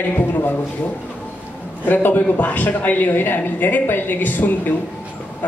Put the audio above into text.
पुग्नु भएको थियो र तपाईँको भाषण अहिले होइन, हामीले धेरै पहिलेदेखि सुन्थ्यौँ।